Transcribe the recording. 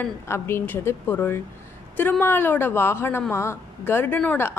அப்படின்றது பொருள். திருமாலோட வாகனமாக கருடனோட.